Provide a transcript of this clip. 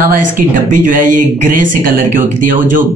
अलावा इसकी डब्बी जो है ये ग्रे से कलर की होती है और जो।